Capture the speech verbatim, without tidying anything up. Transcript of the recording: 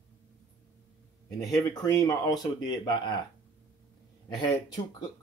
And the heavy cream I also did by eye. I had two